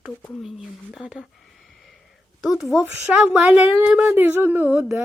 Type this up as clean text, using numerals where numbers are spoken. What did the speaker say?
Штуку мені не надо. Тут вообще в мене нема ні жодного.